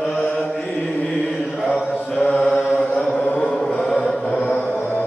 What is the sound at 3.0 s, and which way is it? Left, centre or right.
Chant, left.